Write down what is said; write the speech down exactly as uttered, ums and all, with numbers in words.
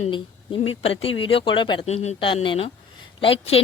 మీకు ప్రతి వీడియో కూడా పెడుతుంటాను నేను. లైక్ చేయండి.